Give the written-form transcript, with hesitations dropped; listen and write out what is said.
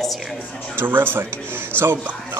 This year. Terrific. So